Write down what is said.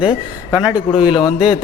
கண்ணாடி குடுவையில் வந்து.